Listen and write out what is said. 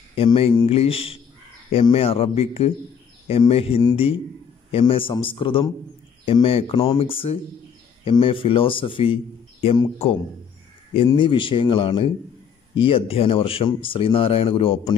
MA English, MA Arabic, MA Hindi, MA Sanskrit, MA Economics, MA Philosophy, MCom എന്നീ വിഷയങ്ങളാണ് ഈ അധ്യയന വർഷം ശ്രീനാരായണ ഗുരു ഓപ്പൺ.